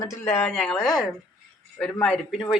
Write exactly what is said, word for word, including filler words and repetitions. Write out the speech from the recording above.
വന്നിട്ടില്ല. ഞങ്ങള് ഒരു മരിപ്പിന് പോയി.